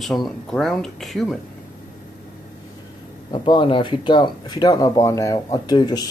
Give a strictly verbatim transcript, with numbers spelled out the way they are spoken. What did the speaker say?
Some ground cumin. Now by now, if you don't, if you don't know by now, I do just